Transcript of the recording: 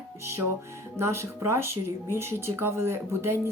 Що наших пращурів більше цікавили буденні.